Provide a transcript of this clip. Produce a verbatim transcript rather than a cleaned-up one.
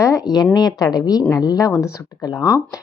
எண்ணெயை தடவி நல்லா வந்து சுட்டுக்கலாம்.